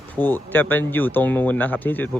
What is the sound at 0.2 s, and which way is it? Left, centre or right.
A man's voice, centre.